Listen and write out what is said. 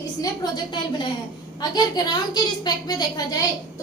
इसने प्रोजेक्टाइल बनाया है। अगर ग्राउंड के रिस्पेक्ट में देखा जाए।